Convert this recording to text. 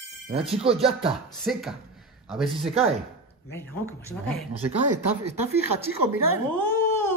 Mira, chicos, ya está, seca. A ver si se cae. Hombre, no, ¿cómo se va a caer? No se cae, está fija, chicos, mirad. ¡Oh!